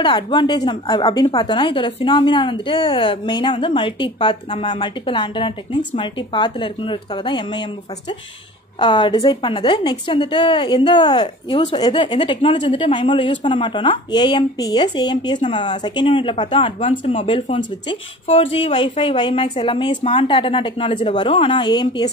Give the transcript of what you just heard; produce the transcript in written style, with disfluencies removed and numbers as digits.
Advantage அப்படின்னு பார்த்தோன்னா, இதோட ஃபினாமினா வந்துட்டு மெயினாக வந்து மல்டி பாத், நம்ம multiple antenna techniques multi பாத்தில் இருக்கணுன்றதுக்காக தான் MIMO first decide பண்ணது. நெக்ஸ்ட் வந்துட்டு எந்த டெக்னாலஜி வந்துட்டு மைமோவில் யூஸ் பண்ண மாட்டோம்னா AMPS. AMPS நம்ம செகண்ட் யூனிட்ல பார்த்தோம். Advanced mobile phone ஸ்விட்சிங், 4G, WiFi, WiMAX எல்லாமே ஸ்மார்ட் ஆண்டனா டெக்னாலஜியில் வரும். ஆனால் AMPS.